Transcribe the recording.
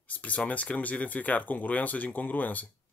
Principalmente se queremos identificar congruências e incongruências.